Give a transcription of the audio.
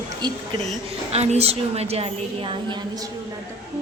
इकडे आणि श्रीव माझी आलेली आहे आणि श्रीवला आता खूप.